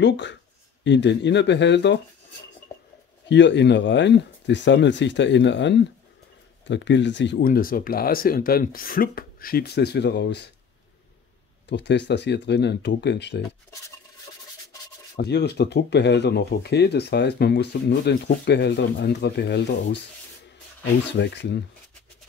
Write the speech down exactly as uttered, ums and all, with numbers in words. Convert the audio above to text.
Gluck in den Innenbehälter, hier innen rein, das sammelt sich da innen an, da bildet sich unten so eine Blase und dann flupp, schiebst du das wieder raus. Durch das, dass hier drinnen ein Druck entsteht. Und hier ist der Druckbehälter noch okay, das heißt, man muss nur den Druckbehälter im anderen Behälter aus, auswechseln.